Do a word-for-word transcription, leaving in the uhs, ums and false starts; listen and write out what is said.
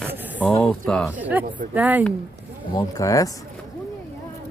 O tak. Przestań. Monka S?